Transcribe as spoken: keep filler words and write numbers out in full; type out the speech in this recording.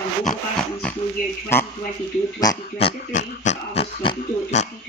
Magbubukas ang school year twenty twenty-two twenty twenty-three sa August twenty-two, twenty